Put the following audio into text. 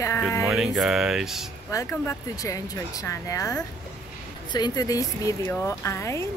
Good morning, guys. Welcome back to Enjoy Channel. So in today's video ay